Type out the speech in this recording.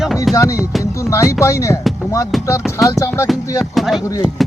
আমি জানি, কিন্তু নাই পাই না, তোমার দুটার ছাল চামড়া কিন্তু এক কথা ঘুরিয়ে।